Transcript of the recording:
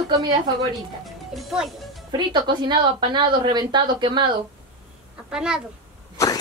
¿Tu comida favorita? El pollo. Frito, cocinado, apanado, reventado, quemado. Apanado.